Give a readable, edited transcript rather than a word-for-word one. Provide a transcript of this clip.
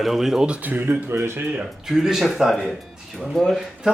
Olayı da o da tüylü böyle şey ya. Tüylü şeftaliye tiki var. Var.